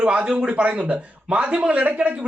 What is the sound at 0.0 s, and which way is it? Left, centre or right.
A man's voice, right.